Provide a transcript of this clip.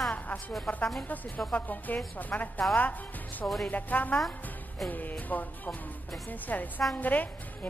A su departamento se topa con que su hermana estaba sobre la cama con presencia de sangre.